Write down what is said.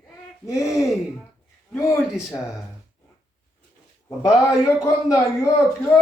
Ne? Ne oldu sana? Baba yok ondan, yok yok.